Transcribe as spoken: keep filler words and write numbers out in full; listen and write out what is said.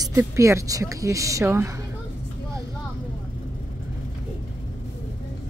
Перчик еще.